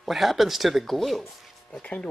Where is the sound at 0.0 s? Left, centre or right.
Centre.